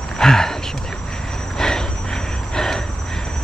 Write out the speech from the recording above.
Shit.